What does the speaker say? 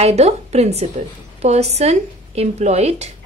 The principal. Person employed.